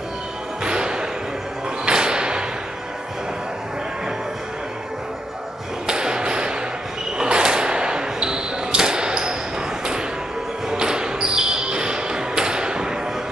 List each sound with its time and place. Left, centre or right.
0.7 s a sound: right
5.9 s thump: centre
7.2 s basketball bounce: right
10.7 s basketball bounce: centre